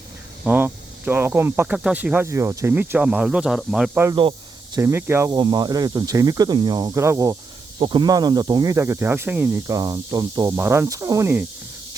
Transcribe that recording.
조금 박학다식하지요. 재밌죠. 말빨도 재밌게 하고 막 이렇게 좀 재밌거든요. 그러고 또 금마는 동의대학교 대학생이니까 좀 또 말한 차원이.